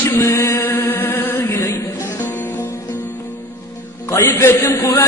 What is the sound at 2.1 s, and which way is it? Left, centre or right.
Music, left.